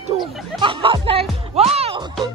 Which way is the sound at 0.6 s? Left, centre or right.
Centre.